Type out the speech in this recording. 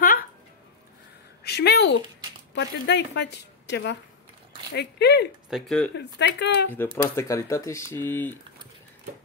Ha? Șmeu! Poate dai, faci ceva. Stai că Stai că e de proastă calitate și.